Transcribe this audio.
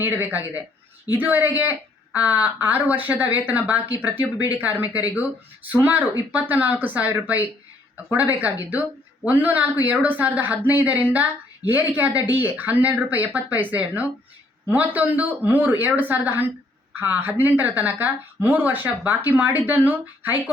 ನೀಡಬೇಕಾಗಿದೆ. ಇದುವರೆಗೆ 6 ವರ್ಷದ ವೇತನ ಬಾಕಿ ಪ್ರತಿಯೊಬ್ಬ ಬೀಡಿ ಕಾರ್ಮಿಕರಿಗೂ ಸುಮಾರು 24,000 ರೂಪಾಯಿ ಕೊಡಬೇಕಾಗಿದ್ದು, 1-4-2015ರಿಂದ ಏರಿಕೆಯಾದ ಡಿಎ 12 ರೂಪಾಯಿ 70 ಪೈಸೆಯನ್ನು 31-3-2018ರ ತನಕ 3 ವರ್ಷ ಬಾಕಿ ಮಾಡಿದ್ದನ್ನು ಹೈಕೋರ್ಟ್.